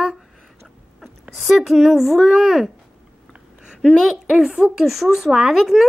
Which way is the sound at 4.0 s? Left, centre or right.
Centre.